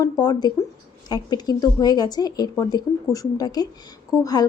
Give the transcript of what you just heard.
পর দেখুন এক পিঠ কিন্তু হয়ে গেছে। এরপর দেখুন কুসুমটাকে খুব হালকা।